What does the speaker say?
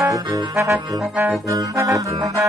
(no speech)